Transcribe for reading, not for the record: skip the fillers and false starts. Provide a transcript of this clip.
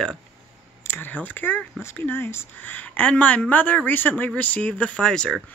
Got health care? Must be nice. And my mother recently received the Pfizer.